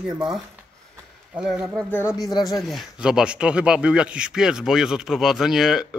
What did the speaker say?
Nie ma, ale naprawdę robi wrażenie. Zobacz, to chyba był jakiś piec, bo jest odprowadzenie